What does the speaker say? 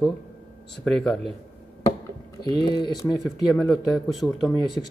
को स्प्रे कर लें। ये इसमें 50 ml होता है, कुछ सूरतों में ये 60।